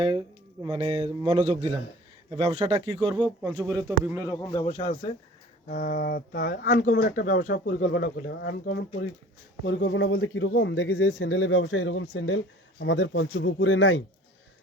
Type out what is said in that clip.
মানে মনোযোগ দিলাম। ব্যবসাটা কি করব, পঞ্চপুরে তো বিভিন্ন রকম ব্যবসা আছে, তা আনকমন একটা ব্যবসা পরিকল্পনা করলাম। আনকমন পরিকল্পনা বলতে কীরকম, দেখি যে স্যান্ডেলের ব্যবসা, এরকম স্যান্ডেল আমাদের পঞ্চপুকুরে নাই।